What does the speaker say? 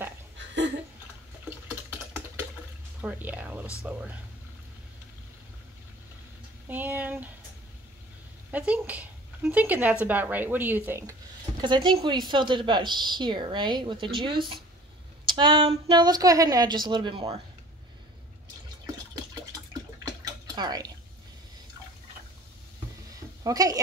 That. Pour it, yeah, a little slower. And I'm thinking that's about right. What do you think? Because I think we filled it about here, right, with the juice. No, let's go ahead and add just a little bit more. All right. Okay.